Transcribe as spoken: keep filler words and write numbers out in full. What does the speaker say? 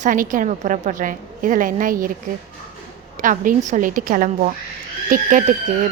சனிக்கிழம புறப்படுறேன், இதில் என்ன இருக்குது அப்படின்னு சொல்லிட்டு கிளம்புவோம். டிக்கெட்டுக்கு.